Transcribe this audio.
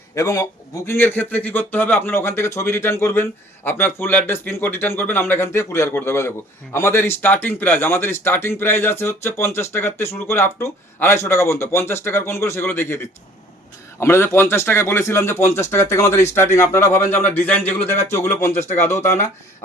এবং বুকিং এর ক্ষেত্রে কি করতে হবে, আপনারা ওখান থেকে ছবি রিটার্ন করবেন, আপনার full address pin code return করবেন, আমরা এখান থেকে কুরিয়ার করে দেবো। দেখো আমাদের স্টার্টিং প্রাইস আছে হচ্ছে 50 টাকার থেকে শুরু করে আপ টু 250 টাকা পর্যন্ত। 50 টাকার কোনগুলো সেগুলো দেখিয়ে দিচ্ছি। আমরা যে 50 টাকায় বলেছিলাম যে 50 টাকা থেকে আমাদের স্টার্টিং, আপনারা ভাবেন যে আমরা ডিজাইন যেগুলো দেখাচ্ছি ওগুলো 50 টাকা, আদৌ তা না।